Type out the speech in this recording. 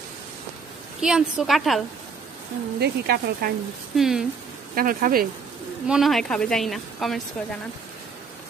কি আনছো? কাঁঠাল। দেখি কাঁঠাল খাইনি। কাঁঠাল খাবে মনে হয়, খাবে, জানি না, কমেন্টস করে জানান।